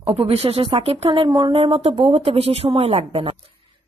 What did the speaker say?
অপু বিশ্বাসের সাকিব খানের মনের মতো বউ হতে বেশি সময় লাগবে না।